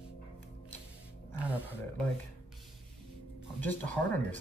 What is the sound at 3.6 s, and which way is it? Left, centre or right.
Speech, centre.